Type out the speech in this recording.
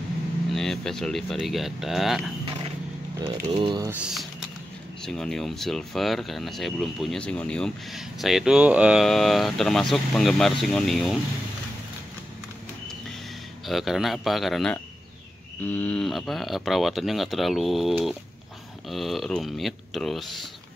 Ini Peace Lily variegata, terus Syngonium silver, karena saya belum punya Syngonium. Saya itu termasuk penggemar Syngonium. Karena apa? Karena perawatannya nggak terlalu rumit, terus.